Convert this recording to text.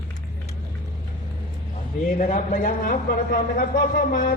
ตอนนี้นะครับระยะฮาล์ฟมาราธอนนะครับก็เข้ามา